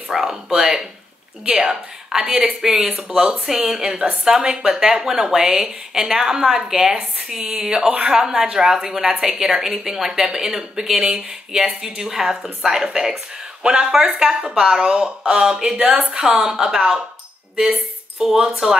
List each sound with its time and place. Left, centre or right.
0.1 s a woman's voice: centre
1.4 s a woman's voice: right
14.2 s speech: right
14.6 s a woman's voice: centre
18.2 s a woman's voice: centre